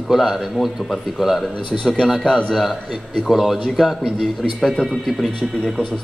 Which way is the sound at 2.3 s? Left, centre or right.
Centre.